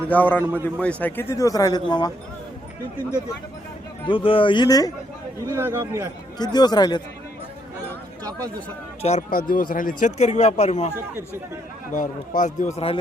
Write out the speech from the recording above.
गावरानमध्ये म्हैस आहे. किती दिवस राहिलेत मामा? तीन तीन देते. दूध येईल? इली नाही, गाबणी आहे. किती दिवस राहिलेत? 4-5 दिवसात. 4-5 दिवस राहिले. शेतकरी की व्यापारी मामा? शेतकरी, शेतकरी. बरं बरं, 5 दिवस राहिले.